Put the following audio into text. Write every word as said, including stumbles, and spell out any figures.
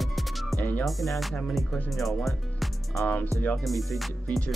And y'all can ask how many questions y'all want. Um, so y'all can be featured.